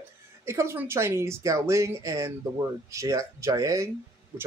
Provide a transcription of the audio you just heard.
It comes from Chinese Gaoling and the word Jiang, which